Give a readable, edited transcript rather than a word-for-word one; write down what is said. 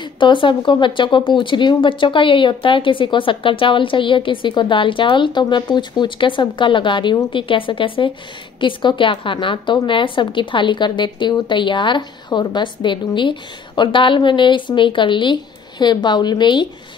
तो सबको बच्चों को पूछ रही हूँ, बच्चों का यही होता है, किसी को शक्कर चावल चाहिए, किसी को दाल चावल, तो मैं पूछ पूछ के सबका लगा रही हूँ कि कैसे कैसे किसको क्या खाना। तो मैं सबकी थाली कर देती हूँ तैयार और बस दे दूँगी। और दाल मैंने इसमें ही कर ली है, बाउल में ही।